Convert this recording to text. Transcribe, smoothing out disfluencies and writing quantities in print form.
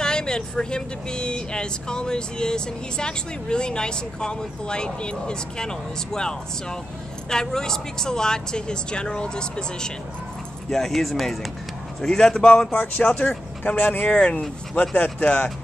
And for him to be as calm as he is, and he's actually really nice and calm and polite in his kennel as well. So that really speaks a lot to his general disposition. Yeah, he is amazing. So he's at the Baldwin Park Shelter. Come down here and let that